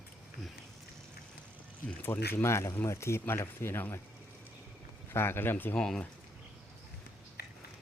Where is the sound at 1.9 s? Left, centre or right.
Left.